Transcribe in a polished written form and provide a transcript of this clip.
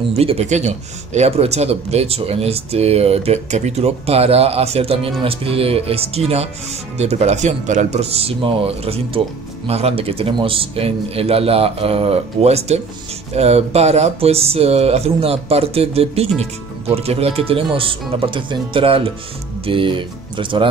Un vídeo pequeño. He aprovechado, de hecho, en este capítulo para hacer también una especie de esquina de preparación para el próximo recinto más grande que tenemos en el ala oeste, para pues hacer una parte de picnic, porque es verdad que tenemos una parte central de restaurante.